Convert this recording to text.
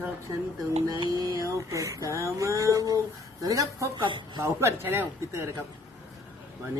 ชอบฉันตรงไหนเอาปากกามาวงสวัสดีครับพบกับเบาเพื่อน Channel พีเตอร์นะครับ วันนี้